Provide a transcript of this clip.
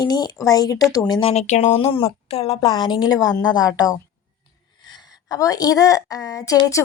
ഇനി വൈകിട്ട് തുണി നനയ്ക്കണമെന്നും ഒക്കെയുള്ള പ്ലാനിങ്ങിൽ വന്നതാട്ടോ. അപ്പോൾ ഇത് ചേച്ചി.